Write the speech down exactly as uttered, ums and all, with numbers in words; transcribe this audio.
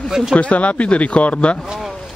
Questa lapide ricorda